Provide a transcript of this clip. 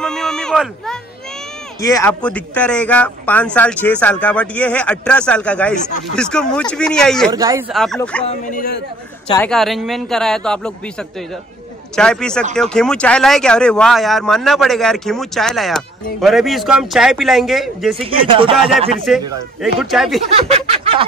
Mummy mummy बोल। ये आपको दिखता रहेगा 5 साल 6 साल का, बट ये है 18 साल का गाइस, इसको मूछ भी नहीं आई है। और गाइस आप लोग का मैंने इधर चाय का अरेंजमेंट करा है, तो आप लोग पी सकते हो इधर। चाय पी सकते हो। खेमू चाय लाए क्या? अरे वाह यार, मानना पड़ेगा यार, खेमू चाय लाया। और अभी इसको हम चाय पिलाएंगे, जैसे कि ये छोटा आ जाए फिर से एक घुट चाय पी।